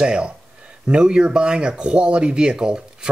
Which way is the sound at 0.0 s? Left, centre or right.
Right.